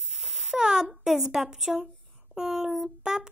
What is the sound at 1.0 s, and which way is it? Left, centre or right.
Speech, centre.